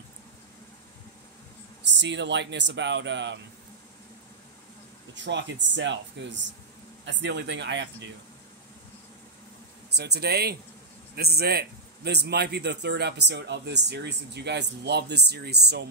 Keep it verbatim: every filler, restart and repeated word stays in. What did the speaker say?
see the likeness about, um, the truck itself, 'cause that's the only thing I have to do. So today, this is it. This might be the third episode of this series, since you guys love this series so